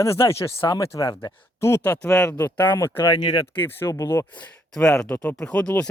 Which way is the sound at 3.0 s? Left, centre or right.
Left.